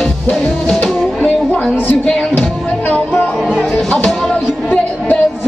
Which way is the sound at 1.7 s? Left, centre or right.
Left.